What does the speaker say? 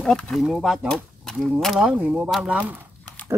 Ít thì mua 30, rừng nó lớn thì mua 35.